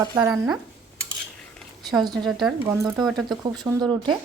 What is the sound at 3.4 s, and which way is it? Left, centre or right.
Speech, centre.